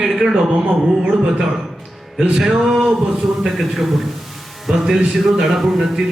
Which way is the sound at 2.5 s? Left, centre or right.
Right.